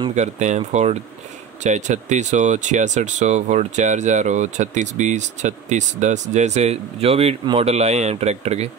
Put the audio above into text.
करते हैं फोर्ड, चाहे 3600, 6600, फोर्ड 4000 हो, 3620, 3610 जैसे जो भी मॉडल आए हैं ट्रैक्टर के।